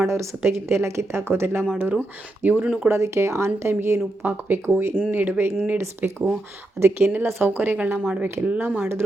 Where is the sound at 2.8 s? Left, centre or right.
Right; by 8.3 s centre.